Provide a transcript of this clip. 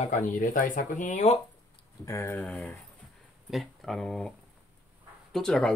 中に入れたい作品を、ね、どちらが